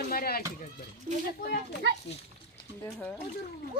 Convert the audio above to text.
দেখো।